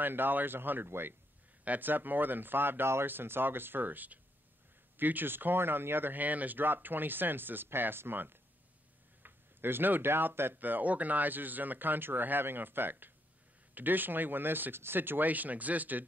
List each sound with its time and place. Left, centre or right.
0.0 s speech: right
1.6 s speech: right
10.6 s speech: right